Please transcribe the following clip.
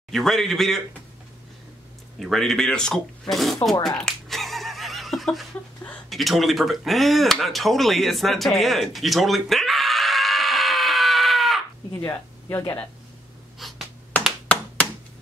You ready to beat it? You ready to beat it at school? Ready for a. You totally prepared. Nah, not totally. It's not till the end. You totally. Ah! You can do it. You'll get it.